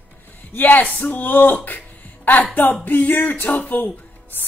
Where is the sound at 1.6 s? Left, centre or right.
Left.